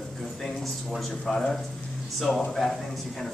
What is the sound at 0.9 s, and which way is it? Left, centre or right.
A woman's voice, centre.